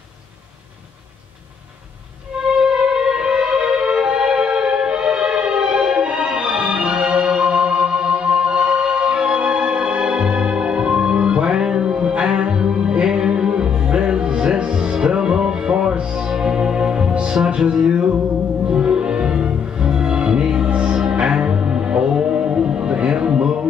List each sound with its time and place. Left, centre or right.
2.4 s music: right
20.9 s music: right